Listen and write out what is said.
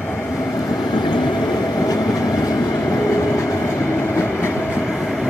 (no speech)